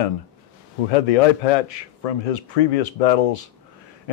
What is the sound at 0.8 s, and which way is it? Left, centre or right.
Speech, left.